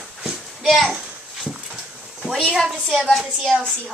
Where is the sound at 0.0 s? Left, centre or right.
Centre.